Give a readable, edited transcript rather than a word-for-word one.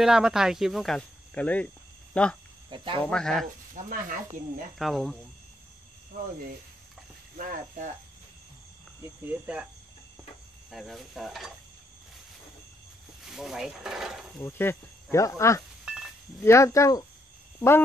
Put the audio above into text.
ลามาถ่ายคลิปนำกัน ก็เลยเนาะ ก็ต่าง ออกมาหา ทำมาหากินนะ ครับผม เฮาสิมาแต่ยึดถือแต่อันนั้นก็บ่ไหว โอเค เดี๋ยว อ่ะ เดี๋ยวจังเบิ่ง